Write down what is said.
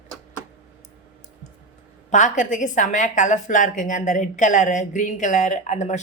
பார்க்குறதுக்கே செமையாக கலர்ஃபுல்லாக இருக்குங்க. அந்த red colour, green colour, அந்த.